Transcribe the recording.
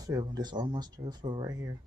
Feel this all my steril fluid right here.